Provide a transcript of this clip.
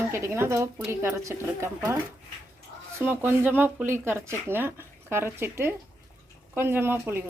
கேட்டிங்கன்னா அதோ புளி கரைச்சிட்ருக்கேன்ப்பா. சும்மா கொஞ்சமாக புளி கரைச்சிக்குங்க. கரைச்சிட்டு கொஞ்சமாக புளி.